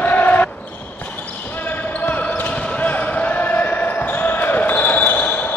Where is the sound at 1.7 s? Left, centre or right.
Left.